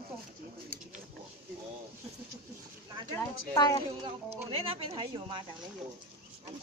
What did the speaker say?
来拜啊！我那边还有吗？讲没有。